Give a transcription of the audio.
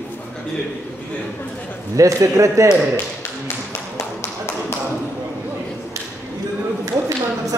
Le secrétaire.